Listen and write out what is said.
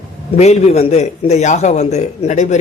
வேள்வி வந்து இந்த யாகம் வந்து நடைபெற.